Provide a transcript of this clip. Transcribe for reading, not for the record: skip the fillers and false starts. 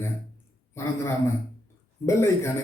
மறந்துடாமல் பெல் ஐக்கானை.